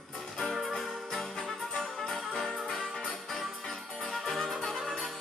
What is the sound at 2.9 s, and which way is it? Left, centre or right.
Music, centre.